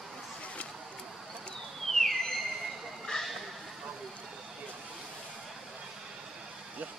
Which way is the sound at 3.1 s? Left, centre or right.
Left.